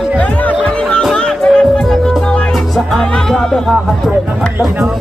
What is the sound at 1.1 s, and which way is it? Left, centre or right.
Music, centre.